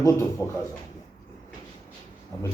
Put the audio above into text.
Butów pokazał. A my